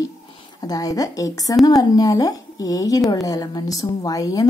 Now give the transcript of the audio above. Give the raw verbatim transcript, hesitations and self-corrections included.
അതായത് എക്സ് എന്ന് പറഞ്ഞാൽ എയിലുള്ള എലമെന്റ്സും വൈ എന്ന്.